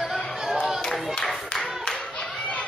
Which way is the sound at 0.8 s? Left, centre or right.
Centre.